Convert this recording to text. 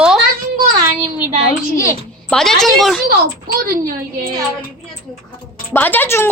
맞아준 건 아닙니다. 이게 맞아준 걸 수가 없거든요, 이게. 맞아준.